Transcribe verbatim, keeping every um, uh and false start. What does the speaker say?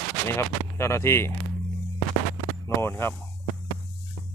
นี่ครับเจ้าหน้าที่ โน่นครับ